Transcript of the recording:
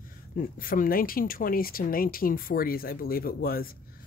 From 1920s to 1940s, I believe it was.